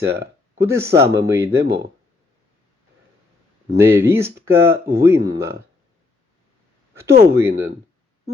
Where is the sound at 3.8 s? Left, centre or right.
Centre.